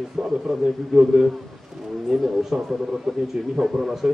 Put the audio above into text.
Słabe wprowadzenie piłki do gry. Nie miał szans na dobre odkopnięcie Michał Pronaszewski.